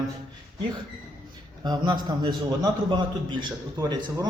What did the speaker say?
Їх. В нас там внизу одна труба, а тут більше. Утворюється воронка.